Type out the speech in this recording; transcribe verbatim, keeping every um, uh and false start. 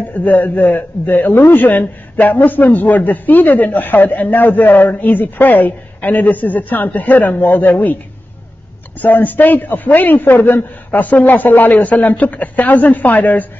The, the, the illusion that Muslims were defeated in Uhud and now they are an easy prey, and this is a time to hit them while they're weak. So instead of waiting for them, Rasulullah sallallahu alaihi wasallam took a thousand fighters.